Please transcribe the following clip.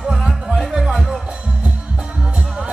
พวกนั้นถอยไปก่อนลูก